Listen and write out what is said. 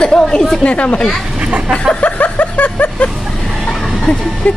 Dalawang isip na naman.